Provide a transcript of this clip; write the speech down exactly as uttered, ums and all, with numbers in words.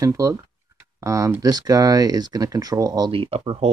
Pin plug. Um, this guy is gonna control all the upper holes.